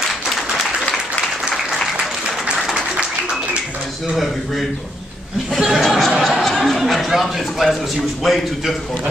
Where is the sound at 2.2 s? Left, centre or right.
Centre.